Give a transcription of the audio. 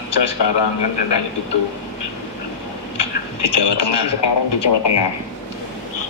Saya sekarang kan ceritanya gitu. Di Jawa Tengah. Sekarang di Jawa Tengah.